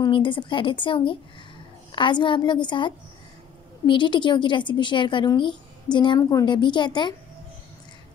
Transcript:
उम्मीद है सब खैरियत से होंगे। आज मैं आप लोगों के साथ मीठी टिक्कियों की रेसिपी शेयर करूंगी, जिन्हें हम कुंडे भी कहते हैं।